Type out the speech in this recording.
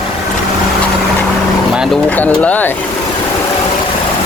มาดูกันเลย